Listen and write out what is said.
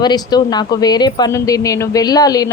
వివరిస్తూ నాకు వేరే పనుంది, నేను వెళ్ళాలి.